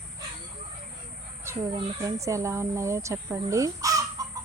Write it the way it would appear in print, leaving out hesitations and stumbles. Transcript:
చూడండి ఫ్రెండ్స్, ఎలా ఉన్నాయో చెప్పండి.